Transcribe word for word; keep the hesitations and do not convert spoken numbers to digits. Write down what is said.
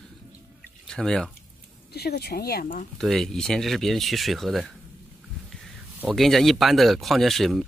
看到没有？这是个泉眼吗？对，以前这是别人取水喝的。我跟你讲，一般的矿泉水。